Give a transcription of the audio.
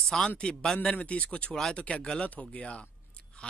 थी, बंधन में थी, इसको छुड़ाए तो क्या गलत हो गया?